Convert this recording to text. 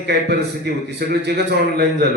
काय परिस्थिती होती, सगळं जगच ऑनलाईन झालं.